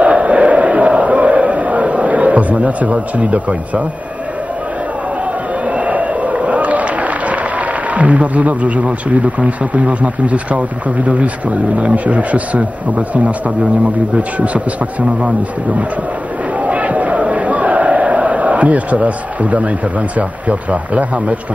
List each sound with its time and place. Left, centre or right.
0.0 s a sound: right
5.7 s a sound: right
7.9 s speech: right
11.8 s speech: right
14.4 s speech: right
16.6 s crowd: right
20.2 s speech: right